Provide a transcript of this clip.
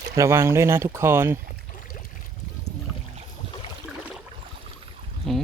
ระวังด้วยนะทุกคน